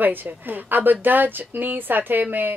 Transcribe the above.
છે, આ બધા જ ની સાથે મેં.